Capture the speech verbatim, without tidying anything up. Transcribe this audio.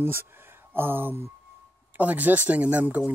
Um, of existing and them going.